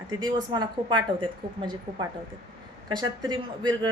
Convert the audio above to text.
ते दिवस मला खूप आठवतात, खूप म्हणजे खूप आठवतात. कशात तरी.